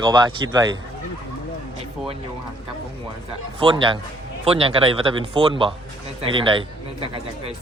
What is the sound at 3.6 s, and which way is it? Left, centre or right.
Speech, centre.